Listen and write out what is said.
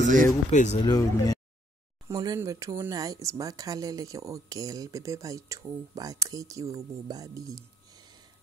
Kupheze leyo. Molweni bethuna, hayi zibakhalele ke oogirl, bebebayi-two, bachetyiwe bobabini.